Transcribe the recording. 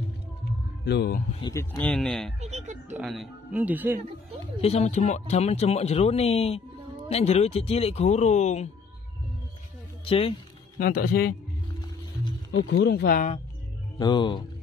Lho, iki ngene. Iki gede. Aneh. Endi sih? Sih sama jemok, jaman jemok jerone. Nek jero jek cilik gurung. C, nonton sih. Oh, gurung, Fa. Lho.